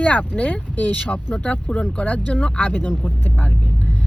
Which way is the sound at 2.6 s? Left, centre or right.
Left.